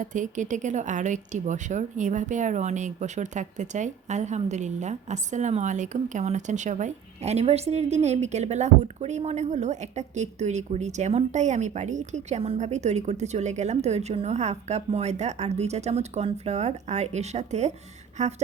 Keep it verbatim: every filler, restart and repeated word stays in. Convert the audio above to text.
সাথে কেটে গেল আরও একটি বছর। এভাবে আর অনেক বছর থাকতে চাই, আলহামদুলিল্লাহ। আসসালামু আলাইকুম, কেমন আছেন সবাই? অ্যানিভার্সারির দিনে বিকেলবেলা হুট করেই মনে হলো একটা কেক তৈরি করি, যেমনটাই আমি পারি ঠিক তেমনভাবেই তৈরি করতে চলে গেলাম। তো এর জন্য হাফ কাপ ময়দা আর দুই চা চামচ কর্নফ্লাওয়ার আর এর সাথে হাফ।